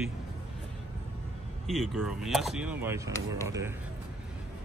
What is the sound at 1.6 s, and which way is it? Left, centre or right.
Speech, centre.